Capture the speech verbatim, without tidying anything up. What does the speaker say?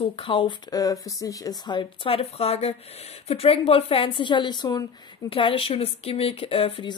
So kauft äh, für sich, ist halt zweite Frage. Für Dragon Ball Fans sicherlich so ein, ein kleines schönes Gimmick äh, für diese.